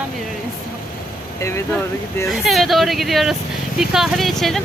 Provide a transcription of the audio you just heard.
Verir insan. Eve doğru gidiyoruz. Eve doğru gidiyoruz. Bir kahve içelim.